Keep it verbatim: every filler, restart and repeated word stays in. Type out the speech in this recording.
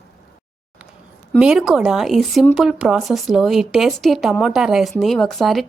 మీరు కూడా ఈ సింపుల్ ప్రాసెస్లో ఈ టేస్టీ టమోటా రైస్ని ఒకసారి.